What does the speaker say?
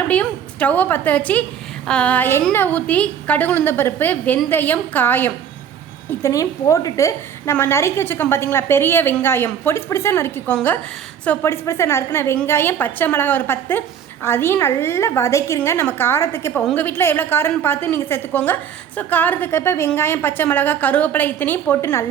மறுபடியும் ஸ்டவ்வை பற்ற வச்சு எண்ணெய் ஊற்றி கடுகுளுந்த பருப்பு, வெந்தயம், காயம் இத்தனையும் போட்டுட்டு நம்ம நறுக்கி வச்சுக்கோம் பார்த்தீங்களா பெரிய வெங்காயம் பொடிசு பொடிசாக நறுக்கிக்கோங்க. ஸோ பொடிசு பொடிசாக நறுக்கின வெங்காயம், பச்சை மிளகாய் ஒரு 10, அதையும் நல்லா வதக்கிருங்க. நம்ம காரத்துக்கு இப்போ உங்கள் வீட்டில் எவ்வளோ காரம்னு பார்த்து நீங்கள் சேர்த்துக்கோங்க. ஸோ காரத்துக்கு இப்போ வெங்காயம், பச்சை மிளகா, கருவேப்பிலை இத்தனையும் போட்டு நல்லா